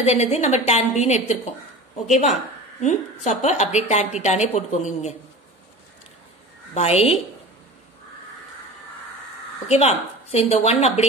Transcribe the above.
என்னது? நம்ம tan b ன்னு எடுத்திருக்கோம், ஓகேவா? ஸோ அப்போ அப்படியே tan தீட்டானே போட்டுக்கோங்க இங்க பை, ஓகேவா? ஸோ இந்த 1 அப்படியே.